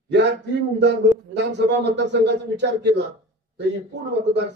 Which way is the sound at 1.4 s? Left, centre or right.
Right.